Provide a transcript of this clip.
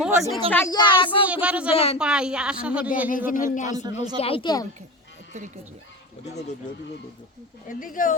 এবারও যেন পাই, আশা করি। এদিকে।